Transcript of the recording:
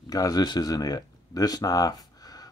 Guys, this isn't it. This knife